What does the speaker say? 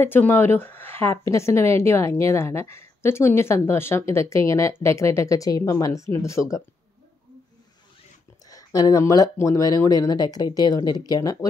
ചുമ്മാ ഒരു ഹാപ്പിനെസ്സിന് വേണ്ടി വാങ്ങിയതാണ്. ഒരു കുഞ്ഞു സന്തോഷം. ഇതൊക്കെ ഇങ്ങനെ ഡെക്കറേറ്റൊക്കെ ചെയ്യുമ്പോൾ മനസ്സിനൊരു സുഖം. അങ്ങനെ നമ്മൾ മൂന്ന് പേരും കൂടി ഇരുന്ന് ഡെക്കറേറ്റ് ചെയ്തുകൊണ്ടിരിക്കുകയാണ്.